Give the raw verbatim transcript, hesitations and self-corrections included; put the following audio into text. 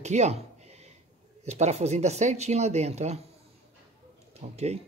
Aqui, ó. Esse parafusinho dá certinho lá dentro, ó. Ok?